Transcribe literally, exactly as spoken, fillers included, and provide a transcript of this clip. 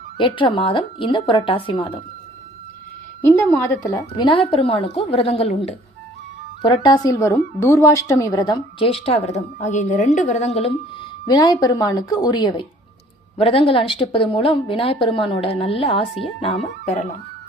ஏற்ற மாதம் இந்த புரட்டாசி மாதம். இந்த மாதத்துல விநாயகர் பெருமானுக்கும் விரதங்கள் உண்டு. புரட்டாசியில் வரும் தூர்வாஷ்டமி விரதம், ஜேஷ்டா விரதம் ஆகிய இந்த ரெண்டு விரதங்களும் விநாயகர் பெருமானுக்கு உரியவை. விரதங்கள் அனுஷ்டிப்பது மூலம் விநாயகர் பெருமானோட நல்ல ஆசியை நாம பெறலாம்.